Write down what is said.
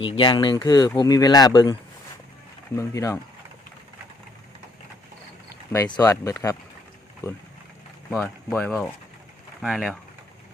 อีกอย่างหนึ่งคือผมมีเวลาเบิง เบิงพี่น้อง ใบสอดเบิดครับ คุณ บ่อยบ่อยเว้า มาแล้ว